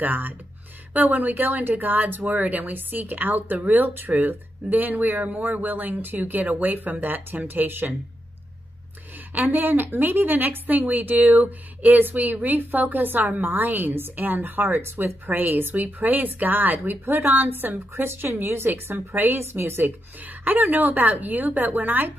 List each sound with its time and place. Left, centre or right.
0.0 s speech: right
9.3 s speech: right
19.8 s speech: right